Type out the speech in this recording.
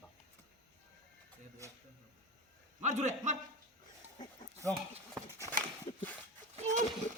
মার জোরে মার।